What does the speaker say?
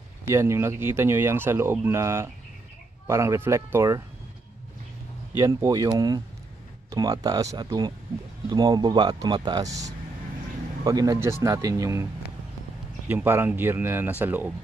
Yan, yung nakikita nyo yung sa loob na parang reflector. Yan po yung tumataas at bumababa at tumataas pag in-adjust natin yung parang gear na nasa loob.